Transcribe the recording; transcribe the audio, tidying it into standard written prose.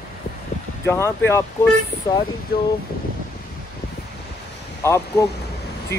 जहाँ पे आपको सारी जो आपको।